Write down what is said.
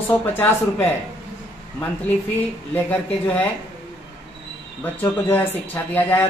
250 रुपये monthly fee लेकर के जो है बच्चों को जो है शिक्षा दिया जाएगा।